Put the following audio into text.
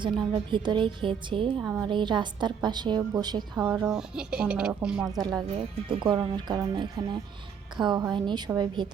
জন্য আমরা ভিতরেই খেয়েছি। আমার এই রাস্তার পাশে বসে খাওয়ারও অন্যরকম মজা লাগে, কিন্তু গরমের কারণে এখানে খাওয়া হয়নি, সবাই ভিতরে।